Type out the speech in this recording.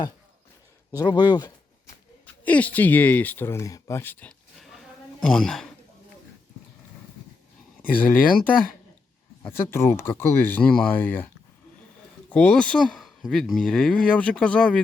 Зробив і з цієї сторони, бачите? Он. Ізолента, а це трубка. Коли знімаю я колесо, відміряю, я вже казав.